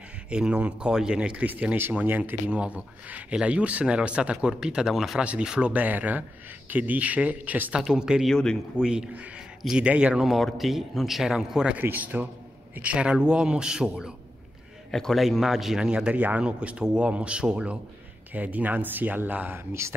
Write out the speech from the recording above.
E non coglie nel cristianesimo niente di nuovo. E la Yourcenar era stata colpita da una frase di Flaubert che dice: c'è stato un periodo in cui gli dei erano morti, non c'era ancora Cristo e c'era l'uomo solo. Ecco, lei immagina in Adriano questo uomo solo che è dinanzi alla mistero.